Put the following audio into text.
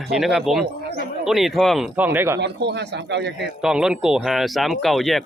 นี่นะครับผม ตัวนี้ท้องได้ก่อน รอนโค539แยกเพศ ท้องล้นโก539แยก